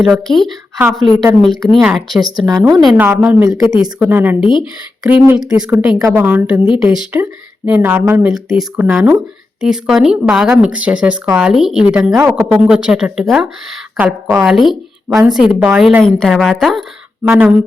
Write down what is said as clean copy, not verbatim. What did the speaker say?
ఇందులోకి half litre మిల్క్ని add చేస్తున్నాను. నేను నార్మల్ మిల్కే తీసుకున్నానండి. క్రీమ్ మిల్క్ తీసుకుంటే ఇంకా బాగుంటుంది టేస్ట్. నేను నార్మల్ మిల్క్ తీసుకున్నాను. తీసుకొని బాగా మిక్స్ చేసేసుకోవాలి. ఈ విధంగా ఒక పొంగు వచ్చేటట్టుగా కలుపుకోవాలి. వన్స్ ఇది బాయిల్ అయిన తర్వాత మనం